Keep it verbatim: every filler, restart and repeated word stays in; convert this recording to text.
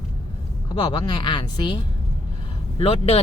เขาบอกว่าไงอ่านซิ รถเดิน